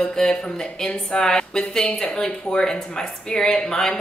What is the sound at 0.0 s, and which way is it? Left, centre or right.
A woman's voice, centre.